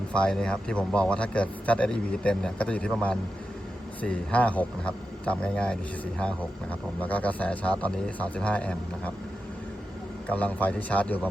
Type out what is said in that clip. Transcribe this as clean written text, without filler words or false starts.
ไฟนี่ครับที่ผมบอกว่าถ้าเกิด ZSEV เต็มเนี่ยก็จะอยู่ที่ประมาณ 4 5 6 นะครับจำง่ายๆนี่4 5 6 นะครับผมแล้วก็กระแสชาร์จตอนนี้ 35 แอมป์นะครับ กำลังไฟที่ชาร์จอยู่ประ